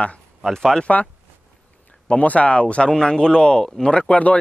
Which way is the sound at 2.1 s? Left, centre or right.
Left.